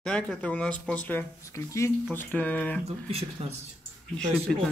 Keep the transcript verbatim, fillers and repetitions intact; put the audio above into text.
Так, это у нас после скольки? После Еще пятнадцать. Еще пятнадцать.